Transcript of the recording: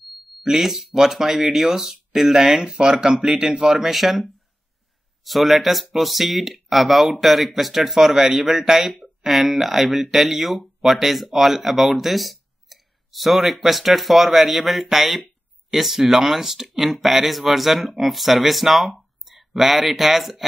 Please watch my videos till the end for complete information. So let us proceed about requested for variable type, and I will tell you what is all about this. So requested for variable type is launched in Paris version of ServiceNow, where it has